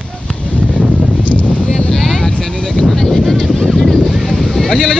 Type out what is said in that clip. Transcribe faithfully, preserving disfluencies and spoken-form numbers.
అయ్యో.